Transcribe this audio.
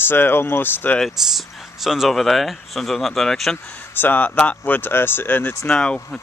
Almost, it's sun's over there, sun's in that direction. So that would, and it's now.